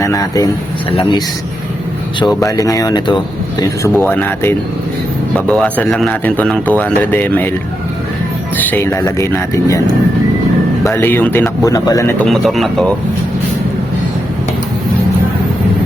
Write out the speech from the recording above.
Na natin sa langis. So bali ngayon ito yung susubukan natin. Babawasan lang natin to ng 200 ml. Siya yung lalagay natin dyan. Bali yung tinakbo na pala nitong motor na to.